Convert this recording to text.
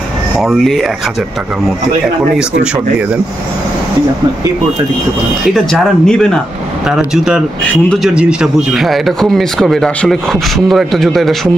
Only 1000 টাকার মধ্যে। এখনই স্ক্রিনশট দিয়ে দেন। আপনার এই প্রোডাক্টটা দেখতে পারেন, এটা যারা নেবে না তারা জুতার সৌন্দর্যের জিনিসটা বুঝবে। হ্যাঁ, এটা খুব মিস করবে। এটা আসলে খুব সুন্দর একটা জুতা, এটা সুন্দর।